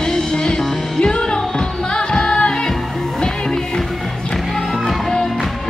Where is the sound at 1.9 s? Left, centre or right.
Left.